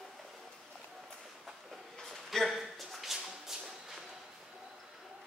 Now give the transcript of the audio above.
Here.